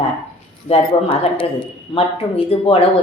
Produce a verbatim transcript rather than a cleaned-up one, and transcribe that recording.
கர்வம் அகன்றது. மற்றும் இதுபோல.